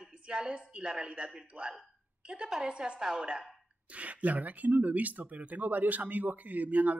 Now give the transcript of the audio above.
Artificiales y la realidad virtual. ¿Qué te parece hasta ahora? La verdad es que no lo he visto, pero tengo varios amigos que me han hablado.